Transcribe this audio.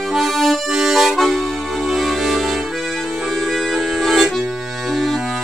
(no speech)